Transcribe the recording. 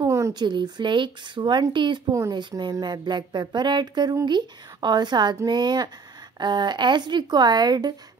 Chilli flakes, 1 teaspoon इसमें मैं black pepper add करूँगी और साथ में एज़ रिक्वायर्ड।